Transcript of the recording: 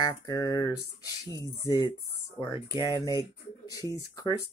Crackers, Cheez-Its, organic cheese crisp.